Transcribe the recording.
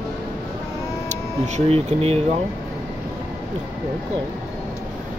You sure you can eat it all? Okay.